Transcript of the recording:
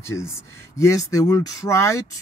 Yes, they will try.